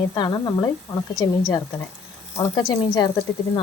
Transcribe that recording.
സമയത്താണ് നമ്മൾ ഉണക്ക ചെമ്മീൻ ചേർക്കണേ. ഉണക്ക ചെമ്മീൻ ചേർത്തിട്ട് ഇത്തിരി.